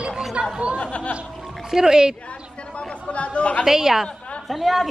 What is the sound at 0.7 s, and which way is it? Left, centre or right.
Speech, left.